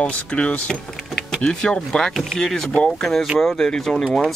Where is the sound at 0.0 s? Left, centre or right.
Left.